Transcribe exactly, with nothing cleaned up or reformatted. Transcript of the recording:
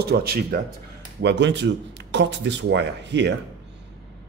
To achieve that, we are going to cut this wire here.